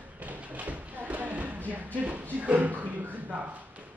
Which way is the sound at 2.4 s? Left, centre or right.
Right.